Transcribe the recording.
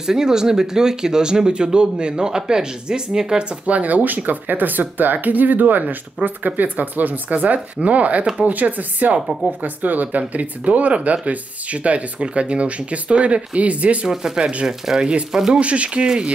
Они должны быть легкие, должны быть удобные, но опять же, здесь, мне кажется, в плане наушников это все так индивидуально, что просто капец, как сложно сказать. Но это, получается, вся упаковка стоила там $30, да, то есть считайте, сколько одни наушники стоили. И здесь вот опять же есть подушечки,